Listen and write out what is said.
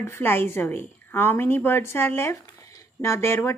Flies away. How many birds are left? Now there were